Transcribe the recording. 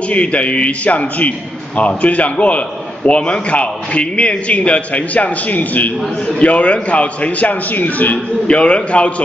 距等于像距啊，就是讲过了。我们考平面镜的成像性质，有人考成像性质，有人考。